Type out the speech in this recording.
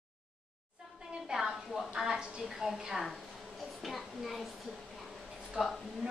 Something about your Art Deco car. It's got no seatbelt. It's got